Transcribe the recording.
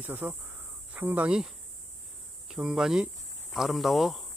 있어서 상당히 경관이 아름다워.